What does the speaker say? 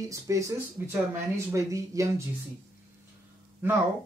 Spaces which are managed by the MGC. Now,